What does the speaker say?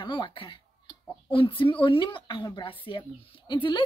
Na waka. Ontimi onim ahobraseɛ. Nti.